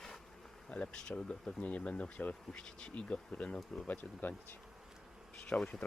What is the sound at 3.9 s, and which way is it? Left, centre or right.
Speech, left.